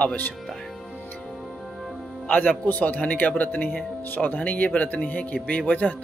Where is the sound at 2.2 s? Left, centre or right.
Left.